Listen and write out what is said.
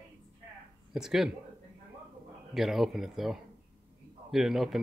It's good. You gotta open it though. You didn't open.